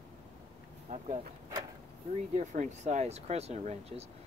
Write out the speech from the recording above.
I've got three different size crescent wrenches.